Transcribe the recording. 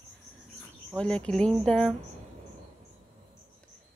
Olha que linda.